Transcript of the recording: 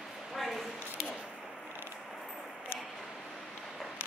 Mine is.